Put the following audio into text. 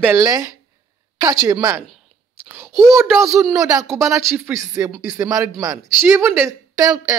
Belle catch a man. Who doesn't know that Cubana Chiefpriest is a married man? She even dey tell.